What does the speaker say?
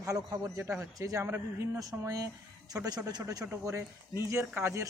ভালো খবর যেটা হচ্ছে যে আমরা বিভিন্ন সময়ে ছোট ছোট ছোট ছোট করে নিজের কাজের।